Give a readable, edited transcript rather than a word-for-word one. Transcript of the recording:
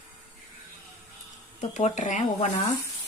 இப்போ போட்டுறேன் ஒவ்வொன்றா.